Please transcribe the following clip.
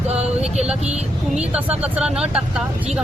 हे केलं की तुम्ही तसा कचरा न टाकता जी.